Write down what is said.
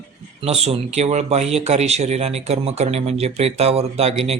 नसून केवळ बाह्यकारी शरीराने कर्म करणे म्हणजे प्रेतावर दागिने.